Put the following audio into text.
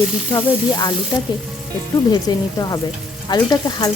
দিতে হবে, দিয়ে আলুটাকে একটু ভেজে নিতে হবে। আলুটাকে হালকা।